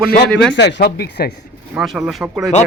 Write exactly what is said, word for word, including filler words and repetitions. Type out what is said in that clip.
নিয়ে নেবেন। সব বিগ সাইজ, সব বিগ সাইজ। মাশাআল্লাহ, সব করে। সব।